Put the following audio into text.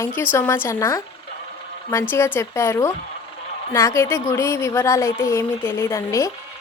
Thank you so much అన్న, మంచిగా చెప్పారు. నాకైతే గుడి వివరాలు అయితే ఏమీ తెలియదండి.